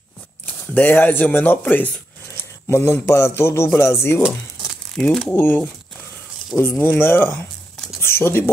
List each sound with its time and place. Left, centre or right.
0.5 s speech: left
4.9 s speech: centre
5.3 s speech: left